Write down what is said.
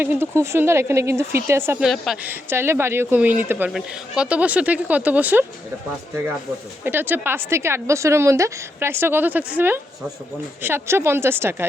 কিন্তু খুব সুন্দর, এখানে কিন্তু ফিতে আছে, আপনারা চাইলে বাড়িও কমিয়ে নিতে পারবেন। কত বছর থেকে কত বছর? এটা 5 থেকে 8 বছর। এটা হচ্ছে 5 থেকে 8 বছরের মধ্যে। প্রাইসটা কত থাকছে ভাইয়া? 750 টাকা। 750 টাকা।